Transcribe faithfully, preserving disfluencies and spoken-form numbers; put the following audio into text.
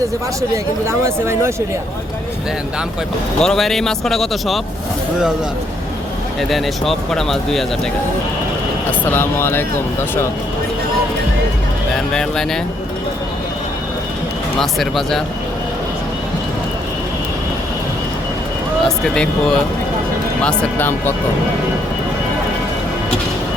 পাঁচশো টাকা, কিন্তু দাম আছে ভাই নয়শো টাকা। দেখেন দাম কয়। বড় ভাইয়ের এই মাছ কটা কত সব? দুই হাজার। এই দেন এই সব কটা মাছ দুই হাজার টাকা। আসসালামু আলাইকুম দর্শক, দেন রেল লাইনে মাছের বাজার। আজকে দেখবো মাছের দাম কত।